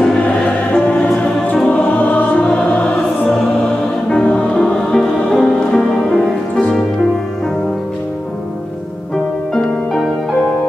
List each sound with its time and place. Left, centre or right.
0.7 s music: centre
4.1 s music: centre